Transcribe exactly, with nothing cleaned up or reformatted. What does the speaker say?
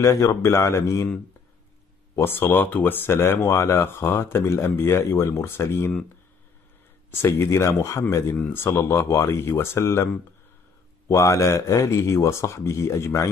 لله رب العالمين، والصلاة والسلام على خاتم الأنبياء والمرسلين سيدنا محمد صلى الله عليه وسلم وعلى آله وصحبه أجمعين.